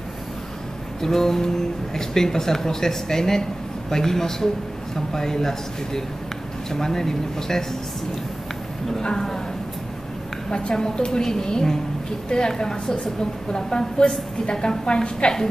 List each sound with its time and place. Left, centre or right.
1.0 s speech: centre
9.0 s speech: centre
10.5 s a woman's voice: centre